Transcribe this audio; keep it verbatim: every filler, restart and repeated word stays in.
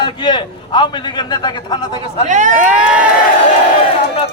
গিয়ে আওয়ামী লীগের নেতাকে থানা থেকে। আমরা।